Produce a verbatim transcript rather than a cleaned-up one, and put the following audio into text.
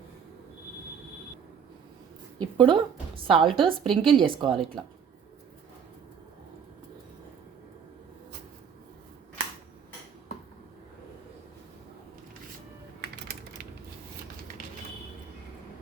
ఇప్పుడు salt sprinkle చేసుకోవాలి ఇట్లా.